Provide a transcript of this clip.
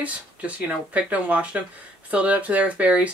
Just, you know, picked them, washed them, filled it up to there with berries.